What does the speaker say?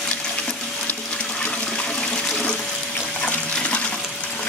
(no speech)